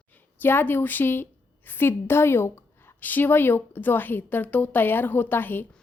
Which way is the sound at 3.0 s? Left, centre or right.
Left.